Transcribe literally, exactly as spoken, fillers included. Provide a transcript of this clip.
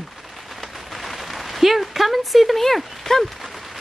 Here, come and see them here. Come.